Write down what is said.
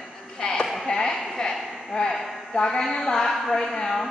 Okay. Okay? Okay. All right. Dog on your left right now.